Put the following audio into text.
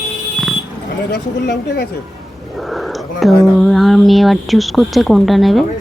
রসগোল্লা উঠে গেছে। তো আমার মেয়ে আবার চুজ করছে কোনটা নেবে।